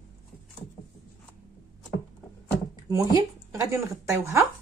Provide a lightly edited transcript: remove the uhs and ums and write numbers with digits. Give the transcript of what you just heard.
المهم غادي نغطيوها.